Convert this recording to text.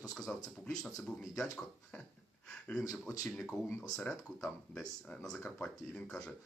Хто сказав це публічно, це був мій дядько. Він же очільник ОУН осередку там десь на Закарпатті, і він каже: